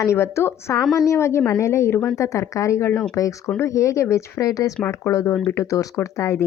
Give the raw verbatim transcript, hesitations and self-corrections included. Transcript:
ನಾನಿವತ್ತು ಸಾಮಾನ್ಯವಾಗಿ ಮನೆಯಲ್ಲೇ ಇರುವಂಥ ತರಕಾರಿಗಳನ್ನ ಉಪಯೋಗಿಸ್ಕೊಂಡು ಹೇಗೆ veg fried rice ಮಾಡ್ಕೊಳ್ಳೋದು ಅಂದ್ಬಿಟ್ಟು ತೋರಿಸ್ಕೊಡ್ತಾ ಇದ್ದೀನಿ.